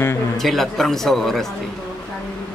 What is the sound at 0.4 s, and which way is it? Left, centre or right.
Speech, centre.